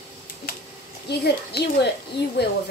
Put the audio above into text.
You will.